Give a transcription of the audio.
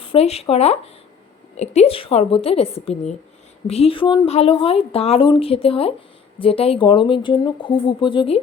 Fresh করা একটি শরবতের রেসিপি নিয়ে। ভীষণ ভালো হয়, দারুণ খেতে হয়, যেটাই গরমের জন্য খুব উপযোগী।